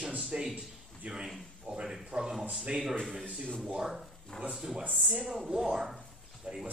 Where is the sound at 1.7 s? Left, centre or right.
Right.